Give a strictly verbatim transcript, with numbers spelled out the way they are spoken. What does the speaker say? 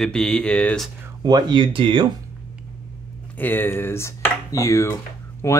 To be is what you do is you